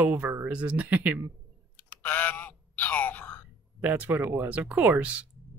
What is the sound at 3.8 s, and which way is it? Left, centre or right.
Speech, right.